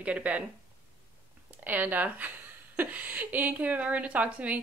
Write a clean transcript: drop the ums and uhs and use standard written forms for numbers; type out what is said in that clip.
To go to bed. And Ian came in my room to talk to me.